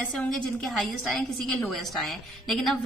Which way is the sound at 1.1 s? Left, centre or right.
Centre.